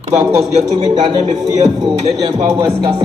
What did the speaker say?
Cause deɛ tumi da ne me fearful. Legend powers kasa.